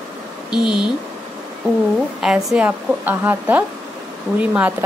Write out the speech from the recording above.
ई, उ, ऐसे आपको अहा तक पूरी मात्रा।